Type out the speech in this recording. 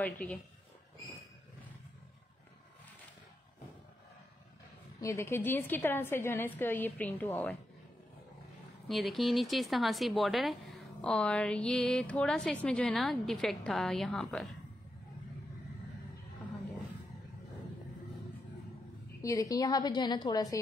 है। ये देखिए जीन्स की तरह से जो है ना इसका ये प्रिंट हुआ हुआ है। ये देखिए ये नीचे इस तरह से बॉर्डर है और ये थोड़ा सा इसमें जो है ना डिफेक्ट था यहाँ पर, कहाँ गया, ये देखिए यहाँ पे जो है ना थोड़ा सा।